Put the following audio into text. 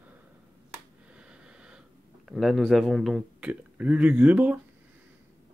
Là, nous avons donc Lugubre.